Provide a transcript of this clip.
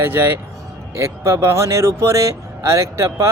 যায়। এক পা বাহনের উপরে, আরেকটা পা।